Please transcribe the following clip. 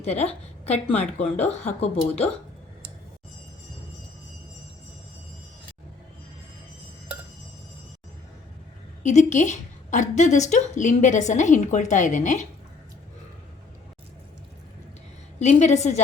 ಈ ಥರ ಕಟ್ ಮಾಡಿಕೊಂಡು ಹಾಕೋಬಹುದು. ಇದಕ್ಕೆ ಅರ್ಧದಷ್ಟು ಲಿಂಬೆ ರಸನ ಹಿಂಡ್ಕೊಳ್ತಾ ಇದ್ದೇನೆ. ಲಿಂಬೆ ರಸ.